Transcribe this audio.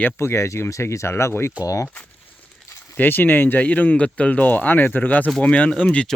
예쁘게 지금 색이 잘 나고 있고, 대신에 이제 이런 것들도 안에 들어가서 보면 엄지.